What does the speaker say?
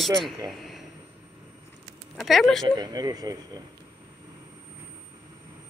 Siódemka. Na pewno? Czekaj, nie ruszaj się.